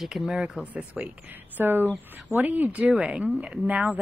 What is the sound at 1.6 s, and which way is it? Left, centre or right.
A woman's voice, right.